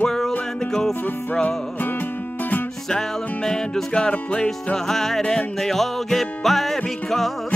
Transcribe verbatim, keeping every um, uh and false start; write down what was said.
Squirrel and a gopher frog. Salamander's got a place to hide, and they all get by because.